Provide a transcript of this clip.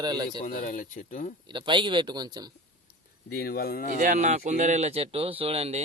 ఇది కుందరాల చెట్టు. ఇలా పైకి పెట్టు కొంచెం. దీని వలన ఇదే అన్న కుందరేళ్ళ చెట్టు చూడండి.